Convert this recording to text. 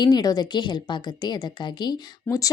ಇಡೋದಕ್ಕೆ help ಆಗುತ್ತೆ. ಅದಕ್ಕಾಗಿ ಮುಚ್ಚ.